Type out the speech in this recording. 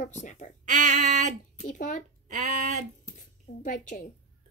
Purple snapper. Add. Peapod. Add. Bike chain.